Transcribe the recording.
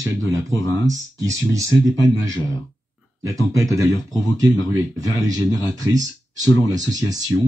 De la province qui subissait des pannes majeures. La tempête a d'ailleurs provoqué une ruée vers les génératrices, selon l'association.